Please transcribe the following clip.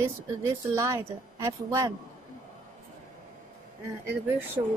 This light F1, it will show.